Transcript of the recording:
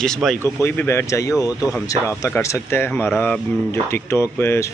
जिस भाई को कोई भी बैट चाहिए हो तो हमसे राब्ता कर सकता है। हमारा जो टिकटॉक पे।